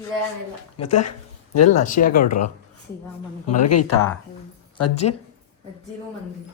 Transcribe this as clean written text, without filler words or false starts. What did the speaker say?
ಮತ್ತೆ ಎಲ್ಲ ಶಿಯಾಗೌಡ್ರು ಮಲಗೈತಾ? ಅಜ್ಜಿ? ಅಜ್ಜಿನೂ.